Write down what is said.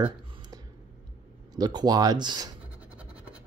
The quads.